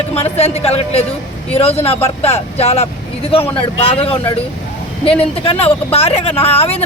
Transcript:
మనశ్శాంతి కలగట్లేదు. ఈరోజు నా భర్త చాలా ఇదిగా ఉన్నాడు, బాధగా ఉన్నాడు. నేను ఇంతకన్నా ఒక భార్యగా నా ఆవేదన.